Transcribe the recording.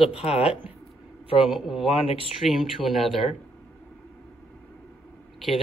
The pot from one extreme to another. Okay,